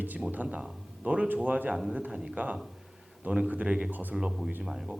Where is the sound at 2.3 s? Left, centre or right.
Right.